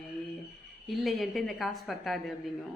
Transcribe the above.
இல்லை என்கிட்ட இந்த காசு பத்தாது அப்படிங்கும்.